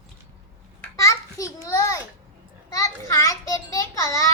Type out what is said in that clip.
ตัดทิ้งเลย ตัดขายเต็มเด็กก็ได้